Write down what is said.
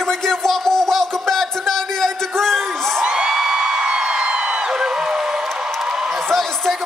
Can we give one more welcome back to 98 Degrees? Fellas, take a